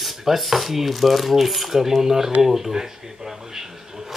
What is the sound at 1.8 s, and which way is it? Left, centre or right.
Speech, centre.